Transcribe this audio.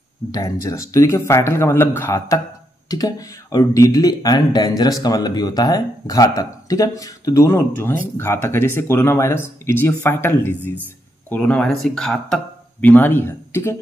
Dangerous. तो देखिए fatal का मतलब घातक, ठीक है, और deadly and dangerous का मतलब भी होता है घातक, ठीक है। तो दोनों जो है घातक है। जैसे corona virus is a fatal disease, corona virus एक घातक बीमारी है, ठीक है।